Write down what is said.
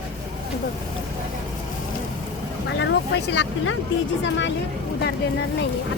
बघ. मला रोख पैसे लागतील ना, तेजीचा माल आहे, उधार देणार नाही.